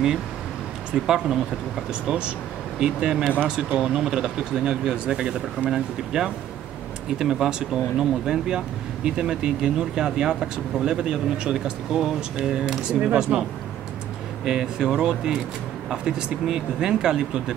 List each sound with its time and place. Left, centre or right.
0.9 s speech: centre